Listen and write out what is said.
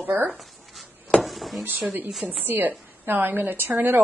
Over. Make sure that you can see it. Now I'm going to turn it